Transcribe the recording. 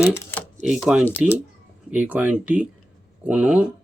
এই কয়েনটি কোনো।